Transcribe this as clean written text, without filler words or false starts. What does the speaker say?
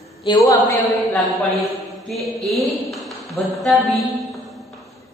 એવો આપણે હવે લાગુ પાડીએ કે a વત્તા b.